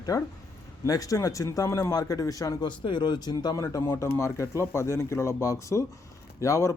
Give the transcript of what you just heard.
Next ఇంకా Chintamani market విషయానికి వస్తే, ఈరోజు చింతామణి టమోటా మార్కెట్లో 15 కిలోల బాక్సు 50.